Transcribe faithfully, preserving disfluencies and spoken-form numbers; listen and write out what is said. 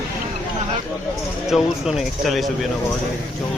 ચૌદસો ને એકતાલીસ રૂપિયાનો ભાવ છે. ચૌદ.